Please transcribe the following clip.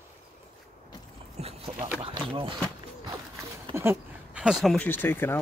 Put that back as well. That's how much he's taken out.